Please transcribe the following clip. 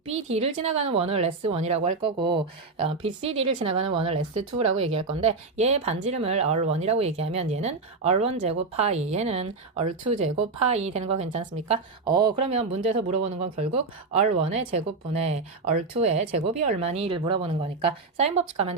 BD를 지나가는 원을 S1이라고 할 거고 BCD를 지나가는 원을 S2라고 얘기할 건데 얘 반지름을 R1이라고 얘기하면 얘는 R1 제곱 파이, 얘는 R2 제곱 파이 되는 거 괜찮습니까? 그러면 문제에서 물어보는 건 결국 R1의 제곱분의 R2의 제곱이 얼마니를 물어보는 거니까 사인 법칙 가면.